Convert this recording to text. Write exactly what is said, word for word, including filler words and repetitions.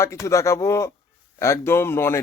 কিছু দেখাবো একদম নন।